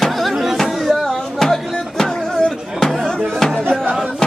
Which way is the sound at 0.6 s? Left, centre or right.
Centre.